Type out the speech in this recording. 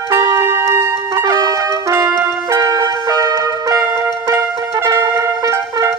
(no speech)